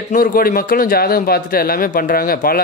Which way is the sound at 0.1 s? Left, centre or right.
Left.